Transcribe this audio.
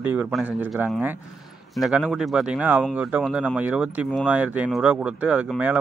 விற்பனை செஞ்சுருக்கிறாங்க. இந்த கன்றுக்குட்டி பார்த்திங்கன்னா அவங்ககிட்ட வந்து நம்ம 23,500 கொடுத்து அதுக்கு மேலே.